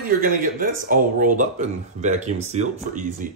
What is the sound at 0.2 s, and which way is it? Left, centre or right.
Speech, right.